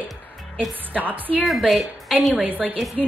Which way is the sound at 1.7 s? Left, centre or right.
Centre.